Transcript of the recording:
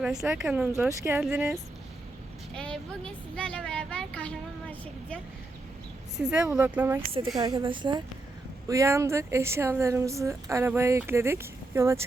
Arkadaşlar, kanalımıza hoş geldiniz. Bugün sizlerle beraber Kahramanmaraş'a gideceğiz. Size vloglamak istedik arkadaşlar. Uyandık, eşyalarımızı arabaya yükledik. Yola